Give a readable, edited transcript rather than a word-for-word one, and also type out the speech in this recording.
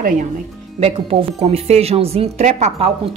Maranhão, né? Como é que o povo come feijãozinho, trepapau com